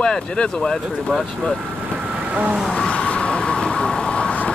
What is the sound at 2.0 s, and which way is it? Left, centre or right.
Vehicle, right.